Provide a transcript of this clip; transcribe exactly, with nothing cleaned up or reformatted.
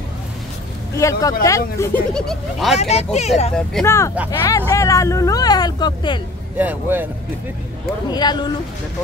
¿Y el cóctel? Ah, que el cóctel también. No, el de la Lulú es el cóctel. Es bueno. Mira, Lulú.